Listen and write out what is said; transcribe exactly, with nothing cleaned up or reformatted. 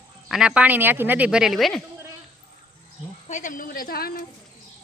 અને આ પાણીની આખી નદી ભરેલી હોય ને. ભાઈ, તમે ડુંગરે જવાનું?